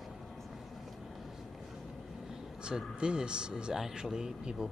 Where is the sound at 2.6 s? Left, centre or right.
Right.